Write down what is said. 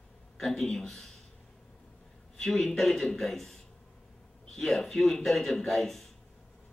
Continues. Few intelligent guys. Here, few intelligent guys.